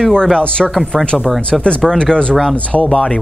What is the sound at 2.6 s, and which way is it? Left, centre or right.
Speech, left.